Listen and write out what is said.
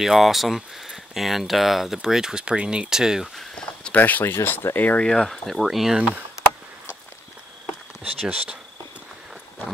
Awesome, and the bridge was pretty neat too, especially just the area that we're in. It's just,